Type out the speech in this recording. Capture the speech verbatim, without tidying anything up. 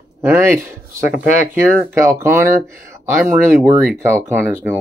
All right, second pack here, Kyle Connor. I'm really worried Kyle Connor's gonna